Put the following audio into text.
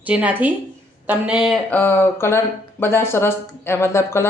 જેનાથી તમને કલર બધા સરસ, મતલબ કલર.